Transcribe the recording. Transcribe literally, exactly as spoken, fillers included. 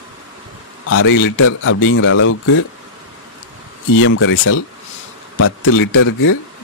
அரை லிட்டர் அப்படிங்கிற அளவுக்கு ஈயம் கரைசல் பத்து லிட்டருக்கு.